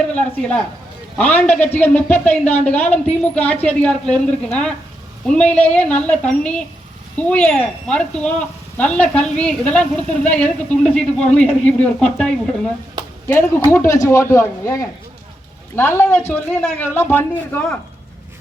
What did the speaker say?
தேர்தல் அரசியலா? ஆண்ட கட்சிகள் 35 ஆண்டு காலம் திமுக ஆட்சி அதிகாரத்தில் இருந்திருக்குன்னா உண்மையிலேயே நல்ல தண்ணி, தூய மருத்துவம், நல்ல கல்வி இதெல்லாம் கொடுத்துருந்தா எதுக்கு துண்டு சீட்டு போடணும்? எதுக்கு இப்படி ஒரு கொட்டாய் போடணும்? எதுக்கு கூட்டு வச்சு ஓட்டுவாங்க? ஏங்க நல்லதை சொல்லி நாங்கள் இதெல்லாம் பண்ணியிருக்கோம்.